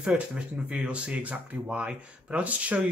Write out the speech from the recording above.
Refer to the written review, you'll see exactly why. But I'll just show you